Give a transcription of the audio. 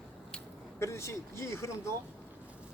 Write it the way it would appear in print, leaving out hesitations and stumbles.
그러듯이 이 흐름도.